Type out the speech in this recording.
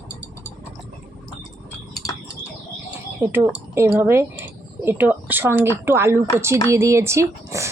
একটু এভাবে একটু সঙ্গে একটু আলু কচি দিয়ে দিয়েছি।